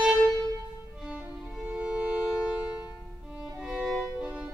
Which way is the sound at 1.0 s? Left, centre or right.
Centre.